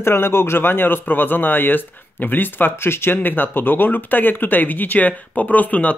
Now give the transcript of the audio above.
Centralnego ogrzewania rozprowadzona jest w listwach przyściennych nad podłogą lub tak jak tutaj widzicie, po prostu nad